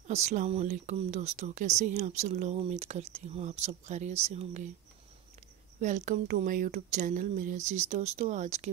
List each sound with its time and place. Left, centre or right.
0.0 s speech: right
5.8 s speech: right